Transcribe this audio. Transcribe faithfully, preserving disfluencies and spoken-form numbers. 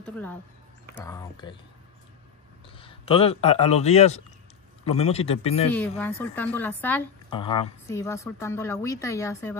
Otro lado. Ah, ok. Entonces, a, a los días, los mismos chiltepines. Sí, van soltando la sal. Ajá. Sí, va soltando la agüita y ya se va.